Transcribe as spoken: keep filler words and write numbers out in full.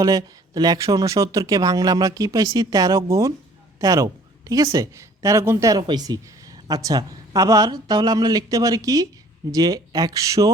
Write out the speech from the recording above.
তাহলে তাহলে একশো উনসত্তরকে ভাঙলে আমরা কি পাইছি? তেরো গুণ তেরো, ঠিক আছে? তেরো গুণ তেরো পাইছি। আচ্ছা, আবার তাহলে আমরা লিখতে পারি কি যে একশো।